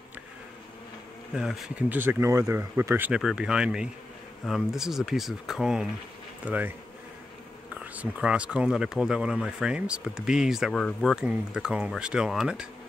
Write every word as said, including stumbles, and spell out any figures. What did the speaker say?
Now, if you can just ignore the whippersnipper behind me, um, this is a piece of comb that I, some cross comb that I pulled out one of my frames, but the bees that were working the comb are still on it.